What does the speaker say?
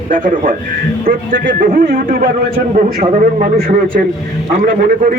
দেখানো হয়। প্রত্যেকে বহু ইউটিউবার রয়েছেন, বহু সাধারণ মানুষ রয়েছেন। আমরা মনে করি।